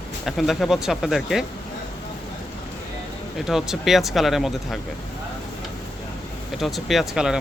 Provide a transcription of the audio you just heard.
এখন দেখা পাচ্ছে আপনাদেরকে, এটা হচ্ছে পেঁয়াজ কালারের মধ্যে থাকবে। এটা হচ্ছে পেঁয়াজ কালারের।